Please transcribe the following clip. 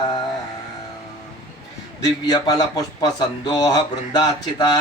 దివ్య ఫల పుష్ప సందోహ బృందార్చిత.